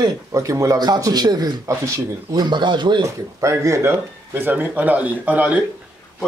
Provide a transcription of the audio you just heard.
Ok, mwen la avèk sa tout cheve l. A tout cheve l. Wi, m pa ka jwe. Ok, pa gen griyen dan. Mezanmi, ann ale, ann ale.